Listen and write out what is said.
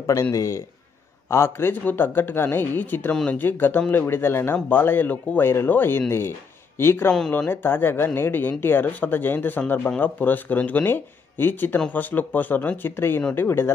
పడింది. ఆ క్రేజ్కు తగ్గట్టుగానే ఈ చిత్రం నుంచి గతంలో విడుదలైన బాలయ్య లుక్ వైరల్ అయ్యింది. ఈ క్రమంలోనే తాజాగా నేడు ఎన్టీఆర్ శత జయంతి సందర్భంగా పురస్కరించుకుని ఈ చిత్రం ఫస్ట్ లుక్ పోస్టర్ను చిత్ర యూనిట్ విడుదల.